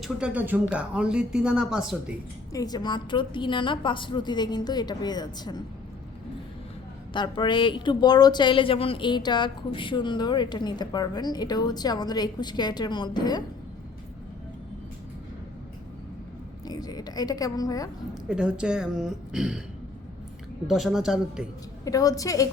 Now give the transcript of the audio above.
ছোট্ট একটা ঝুমকা, অনলি 3 আনা 5 রতি। এই যে মাত্র 3 আনা 5 রতিতে কিন্তু এটা পেয়ে যাচ্ছেন। তারপরে একটু বড় চাইলে যেমন এইটা খুব সুন্দর, এটা নিতে পারবেন। এটাও হচ্ছে আমাদের 21 ক্যারেটের মধ্যে। এই যে এটা, এটা কেমন ভাইয়া? এটা হচ্ছে 10 আনা 4 রতি। এটা হচ্ছে।